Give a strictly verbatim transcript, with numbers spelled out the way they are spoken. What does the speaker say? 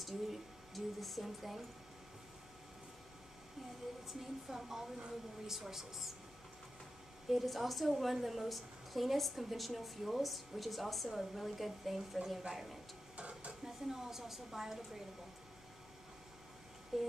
Do do the same thing. And it's made from all renewable resources. It is also one of the most cleanest conventional fuels, which is also a really good thing for the environment. Methanol is also biodegradable.